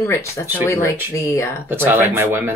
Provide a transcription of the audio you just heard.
Rich. That's how we like the That's how I like my women.